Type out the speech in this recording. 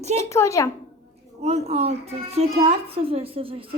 2 hocam. 16 çıkart 0 0.